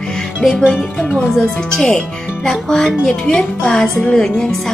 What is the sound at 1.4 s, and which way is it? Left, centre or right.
A woman's voice, centre.